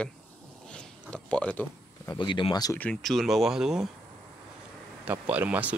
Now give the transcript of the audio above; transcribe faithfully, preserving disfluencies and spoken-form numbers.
Tapak dia tu. Ha, bagi dia masuk cun-cun bawah tu. Tapak dia masuk.